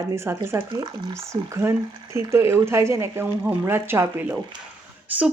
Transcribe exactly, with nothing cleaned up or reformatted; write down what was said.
સાથે સાથે એની સુગંધથી તો એવું થાય છે ને કે હું હમણાં જ ચા પી લઉં.